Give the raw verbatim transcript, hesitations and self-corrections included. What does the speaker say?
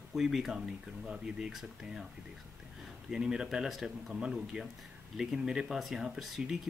कोई भी काम नहीं करूँगा। आप ये देख सकते हैं, आप ये देख सकते हैं। तो यानी मेरा पहला स्टेप मुकम्मल हो गया, लेकिन मेरे पास यहाँ पर सी डी की।